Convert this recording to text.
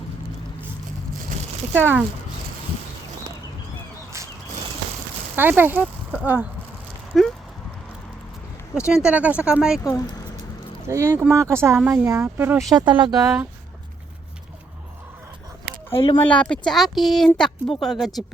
Ito ah. Kain pa, hep. Oh. Hmm? Gusto niya talaga sa kamay ko. So, yun yung mga kasama niya. Pero siya talaga ay lumalapit sa akin. Takbo ko agad si.